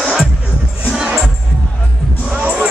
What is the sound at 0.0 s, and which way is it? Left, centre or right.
Music, centre.